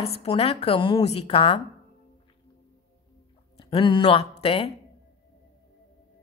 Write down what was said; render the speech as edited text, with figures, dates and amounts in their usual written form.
Spunea că muzica în noapte.